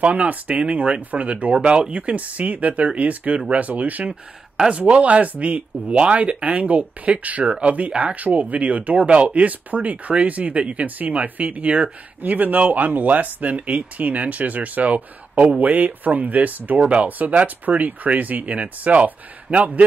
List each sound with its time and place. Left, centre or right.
0.0 s speech: right
2.0 s speech: right
7.4 s speech: right
7.9 s speech: right
12.2 s speech: right